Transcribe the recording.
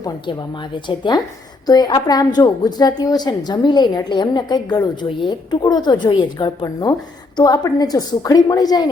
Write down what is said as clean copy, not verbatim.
પણ કહેવામાં આવે છે ત્યાં. તો એ આપણે આમ જો ગુજરાતીઓ છે ને, જમી લઈને એટલે એમને કંઈક ગળું જોઈએ, એક ટુકડો તો જોઈએ જ ગળપણનો. તો આપણને જો સુખડી મળી જાય ને.